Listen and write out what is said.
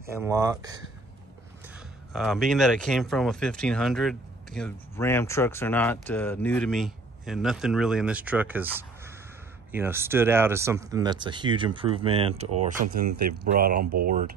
And lock. Being that it came from a 1500, you know, Ram trucks are not new to me, and nothing really in this truck has, you know, stood out as something that's a huge improvement or something that they've brought on board.